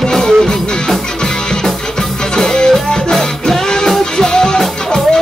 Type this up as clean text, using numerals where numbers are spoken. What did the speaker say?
それで彼女は。